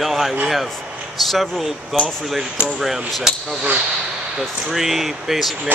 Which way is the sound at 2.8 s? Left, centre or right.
Centre.